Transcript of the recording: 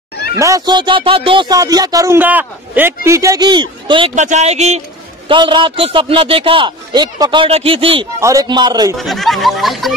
मैं सोचा था दो शादियां करूंगा, एक पीटेगी तो एक बचाएगी। कल रात को सपना देखा, एक पकड़ रखी थी और एक मार रही थी।